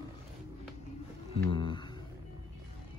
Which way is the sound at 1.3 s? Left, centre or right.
Centre.